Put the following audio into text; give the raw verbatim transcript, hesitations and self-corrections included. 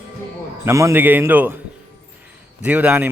ನಮ್ಮೊಂದಿಗೆ ಇಂದು ಜೀವದಾನಿ.